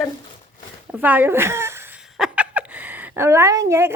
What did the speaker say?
ฟ้าว น้ำลายมันใหญ่